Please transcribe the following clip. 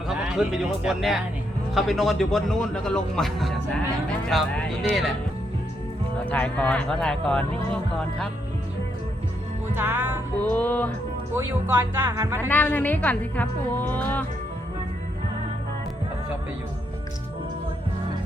เขาก็ขึ้นไปอยู่ข้างบนเนี่ยเขาไปนอนอยู่บนนู้นแล้วก็ลงมา ครับอยู่นี่แหละ เขาถ่ายก่อนเขาถ่ายก่อนนิ่งๆก่อนครับ ปูจ้า ปู ปูอยู่ก่อนจ้าหันมา หันหน้ามาทางนี้ก่อนสิครับปู เขาชอบไปอยู่